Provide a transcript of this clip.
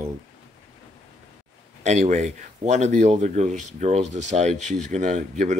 Anyway, one of the older girls decides she's going to give it